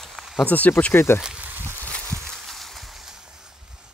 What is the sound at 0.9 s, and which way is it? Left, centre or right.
Speech, left.